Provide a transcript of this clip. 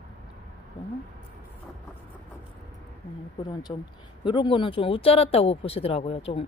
네, 그런 좀 이런 거는 좀 웃자랐다고 보시더라고요. 좀.